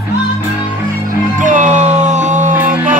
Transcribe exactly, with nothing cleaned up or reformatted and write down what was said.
Como